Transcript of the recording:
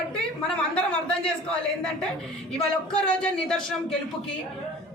మనం అందరం అర్థం చేసుకోవాలి ఏంటంటే ఇవాళ ఒక్కరోజే నిదర్శనం గెలుపుకి.